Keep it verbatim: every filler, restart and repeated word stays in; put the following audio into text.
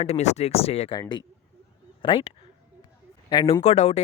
Mistakes చేయకండి, right? And ఇంకో doubt.